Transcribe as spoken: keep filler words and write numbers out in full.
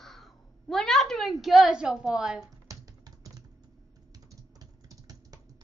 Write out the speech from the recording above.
We're not doing good so far.